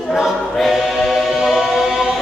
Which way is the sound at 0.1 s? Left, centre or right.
Centre.